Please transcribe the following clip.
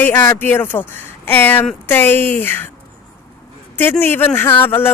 They are beautiful. They didn't even have a